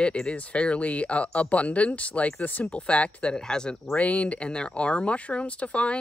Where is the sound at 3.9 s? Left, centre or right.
Left.